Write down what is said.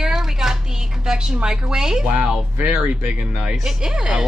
Here we got the convection microwave. Wow, very big and nice. It is. I